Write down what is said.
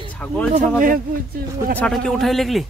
ছাগল ছাবাকে কুচ্ছাটাকে উঠাই লেগলি।